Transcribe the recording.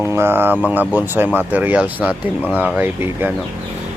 Mga bonsai materials natin, mga kaibigan, no?